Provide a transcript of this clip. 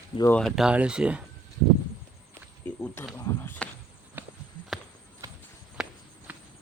જો આ ઢાળ છે એ ઉતરવાનો છે.